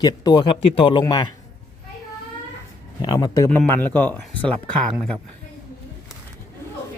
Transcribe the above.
7ตัวครับที่ถอดลงมา เอามาเติมน้ำมันแล้วก็สลับคางนะครับ